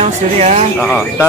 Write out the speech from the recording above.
Mas Doni ya.